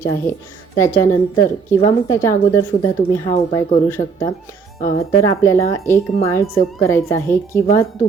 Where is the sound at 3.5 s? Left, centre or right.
Centre.